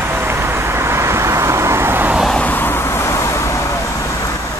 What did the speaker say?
(no speech)